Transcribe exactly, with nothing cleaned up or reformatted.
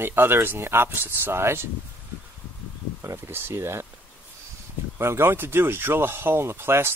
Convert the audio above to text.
The other is on the opposite side. I don't know if you can see that. What I'm going to do is drill a hole in the plastic.